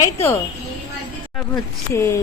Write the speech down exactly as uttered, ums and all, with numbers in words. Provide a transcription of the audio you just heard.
তাই তো হচ্ছে।